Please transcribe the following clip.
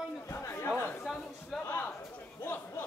Seni ushlab. Bos, bos.